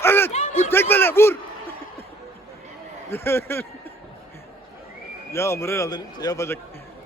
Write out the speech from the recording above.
Evet, bu tekmele vur. Yağmur herhalde şey yapacak.